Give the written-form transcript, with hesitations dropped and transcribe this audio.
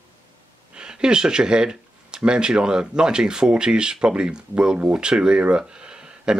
Here's such a head mounted on a 1940s, probably World War II era.